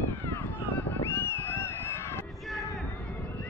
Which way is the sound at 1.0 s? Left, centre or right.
Left.